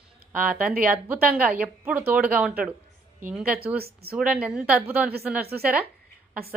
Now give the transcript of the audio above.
ఆ తండ్రి అద్భుతంగా ఎప్పుడు తోడుగా ఉంటాడు. ఇంకా చూడండి ఎంత అద్భుతం అనిపిస్తున్నారు చూసారా అసలు.